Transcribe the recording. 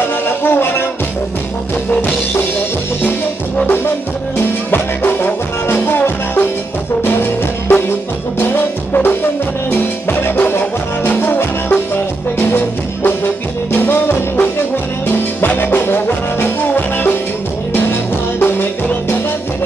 La cubana, el ritmo que se siente sabroso como jugo de manzana. Baile como Juana la cubana, un paso para adelante y un paso para atrás, pero con ganas. Baile como Juana la cubana, para seguir el ritmo se tiene que mover igual que Juana. Baile como Juana la cubana, si no baila la Juana me quedo hasta las 10.